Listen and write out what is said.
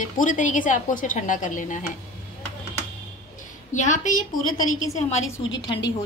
पूरे तरीके से आपको इसे ठंडा कर लेना है। यहाँ पे ये पूरे तरीके से हमारी सूजी ठंडी हो